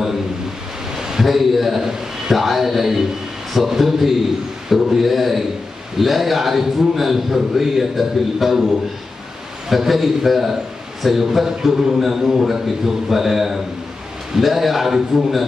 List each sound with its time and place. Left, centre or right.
0.9 s a man's voice: centre
9.7 s a man's voice: centre